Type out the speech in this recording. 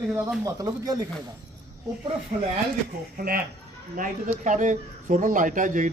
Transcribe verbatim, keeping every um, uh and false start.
लिखे दा, मतलब केह् लिखने दा? उप्पर फ्लैग दिक्खो, फ्लैग। लाइट ते खैर सोलर लाइट ऐ जेही।